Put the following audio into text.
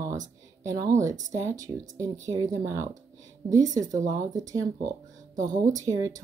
And all its statutes, and carry them out. This is the law of the temple. The whole territory.